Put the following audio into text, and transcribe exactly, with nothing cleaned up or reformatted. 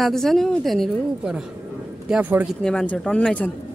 जाँदैछ नि हौ त्यहाँनिर ऊ पर, त्यहाँ फोटो खिच्ने मान्छे टन्नै छन्।